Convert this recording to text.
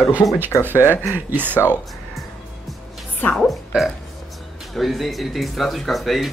Aroma de café e sal. Sal? É. Então ele tem extrato de café e ele